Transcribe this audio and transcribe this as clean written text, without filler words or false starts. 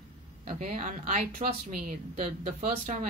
Okay, and I trust me, the first time